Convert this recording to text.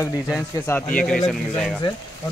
Design के साथ ये क्रिएशन मिल जाएगा। और।